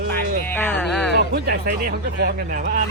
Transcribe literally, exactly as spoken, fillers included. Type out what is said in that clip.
อ่า ขอบคุณจากไซเน่ของเจ้าของกันนะว่าอ่าน